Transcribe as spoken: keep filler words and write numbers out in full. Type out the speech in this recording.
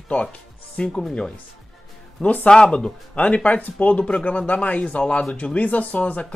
TikTok, cinco milhões. No sábado, Anne participou do programa da Maísa ao lado de Luísa Sonza,